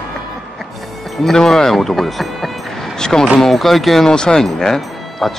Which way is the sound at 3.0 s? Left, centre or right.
Centre.